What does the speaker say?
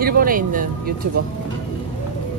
일본에 있는 유튜버.